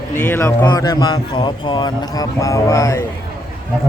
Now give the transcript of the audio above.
นี้เราก็ได้มาขอพรนะครับ มาไหว้